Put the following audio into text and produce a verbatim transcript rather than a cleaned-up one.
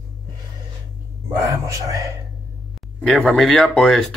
Vamos a ver. Bien, familia, pues.